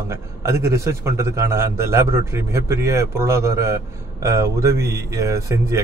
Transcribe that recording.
அதுக்கு ரிசர்ச் பண்ணுறதுக்கான அந்த லேபரேட்டரி மிகப்பெரிய பொருளாதார உதவி செஞ்சு.